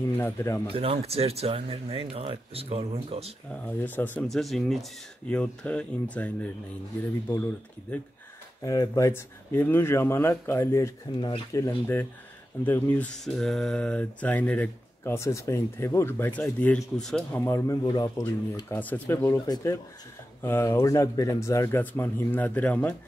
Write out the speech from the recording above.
Հիմնադրամը։ Դրանք ձեր ձայներն էին, հա, այդպես կարող ենք ասել։ Ես ասեմ ձեզ, 9-ից 7-ը իմ ձայներն էին, երևի բոլորդ գիտեք, բայց միևնույն ժամանակ կարելի էր քննարկել այնտեղ մյուս ձայները կասեցվեին թե ոչ, բայց այդ երկուսը համարում եմ, որ ապօրինի է կասեցվել, որովհետև օրինակ բերեմ Զարգացման հիմնադրամը։